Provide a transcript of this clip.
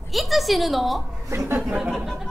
いつ死ぬの？